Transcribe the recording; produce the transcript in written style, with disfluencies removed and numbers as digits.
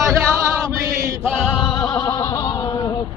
Ми так.